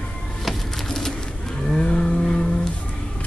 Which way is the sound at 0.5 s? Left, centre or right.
Centre.